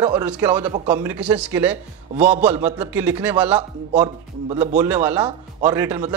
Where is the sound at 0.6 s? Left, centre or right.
Right.